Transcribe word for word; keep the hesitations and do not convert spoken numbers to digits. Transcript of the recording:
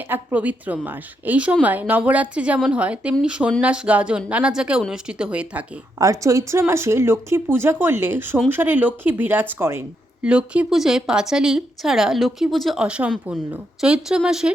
এক পবিত্র মাস। এই সময় নবরাত্রি যেমন হয়, তেমনি সন্ন্যাস গাজন নানা জায়গায় অনুষ্ঠিত হয়ে থাকে। আর চৈত্র মাসে লক্ষ্মী পূজা করলে সংসারে লক্ষ্মী বিরাজ করেন। লক্ষ্মী পুজোয় পাঁচালি ছাড়া লক্ষ্মী পুজো অসম্পূর্ণ। চৈত্র মাসের।